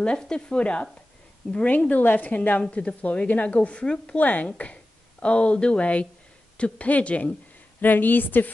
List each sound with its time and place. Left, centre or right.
0.0 s speech: centre
1.4 s speech: centre
1.9 s a woman's voice: left; by 4.2 s centre
4.2 s a woman's voice: left
5.2 s speech: left
7.8 s a woman's voice: left